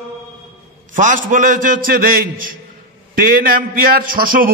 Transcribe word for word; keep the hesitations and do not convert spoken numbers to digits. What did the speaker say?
First বলেছে হচ্ছে range ten ampere ছশো।